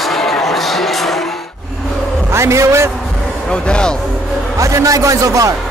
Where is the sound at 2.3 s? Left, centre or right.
Right.